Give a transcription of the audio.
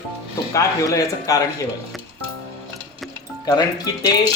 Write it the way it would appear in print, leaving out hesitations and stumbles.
तो का ठेवला याचं कारण हे बघा, कारण की ते.